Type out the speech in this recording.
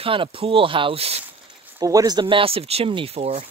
Kind of pool house. But what is the massive chimney for?